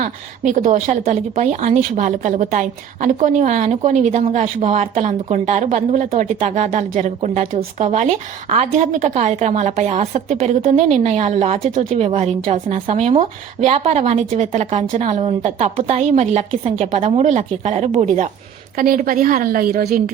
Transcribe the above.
మీకు దోషాలు తొలగిపోయి అన్ని శుభాలు కలుగుతాయి. అనుకోని విధముగా శుభవార్తలు అందుకుంటారు. బంధువులతోటి తగాదాలు జరగకుండా చూసుకోవాలి. ఆధ్యాత్మిక కార్యక్రమాలపై ఆసక్తి పెరుగుతుంది. నిర్ణయాలు ఆచితూచి వ్యవహరించాల్సిన సమయము. వ్యాపార వాణిజ్యవేత్తలకు అంచనాలు తప్పుతాయి. మరి లక్కీ సంఖ్య 13, లక్కీ కలర్ బూడిద. కానీ నేటి పరిహారంలో ఈరోజు ఇంట్లో